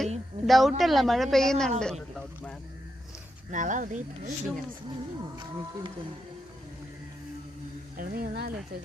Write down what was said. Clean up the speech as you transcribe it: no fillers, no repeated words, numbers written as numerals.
ഡൗട്ടല്ല, മഴ പെയ്യുന്നുണ്ട്. നാളെ അവധി. എടാ, നീ ഒന്ന് ആലോചിച്ച്.